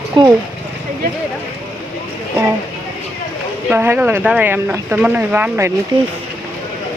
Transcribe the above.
কু ও হ্যাঁ গেল, দাঁড়াই আমরা তো মনে হয় আমরা নিতে।